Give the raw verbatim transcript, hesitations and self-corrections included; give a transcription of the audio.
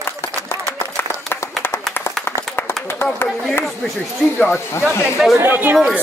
To prawda, nie mieliśmy się ścigać, ale gratuluję.